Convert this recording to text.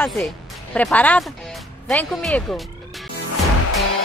Fazer. Preparado? Vem comigo!